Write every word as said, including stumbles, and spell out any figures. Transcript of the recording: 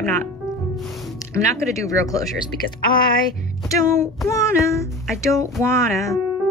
I'm not, I'm not gonna do real closures because I don't wanna, I don't wanna.